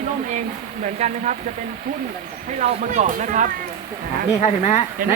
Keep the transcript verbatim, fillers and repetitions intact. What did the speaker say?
ร่มเองเหมือนกันนะครับ จะเป็นทุ่นให้เรามาเกาะนะครับ นี่ครับเห็นไหมฮะ เห็นไหม